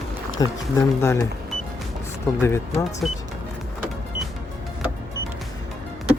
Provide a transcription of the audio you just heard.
Так, йдемо далі. 119.